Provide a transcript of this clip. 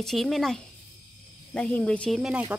19 bên này. Đây hình 19 bên này có.